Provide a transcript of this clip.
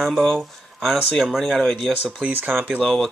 Combo. Honestly, I'm running out of ideas, so please comment below what